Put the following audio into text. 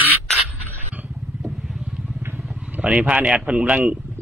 ตอนนี้พรานแอดเพิ่นกำลัง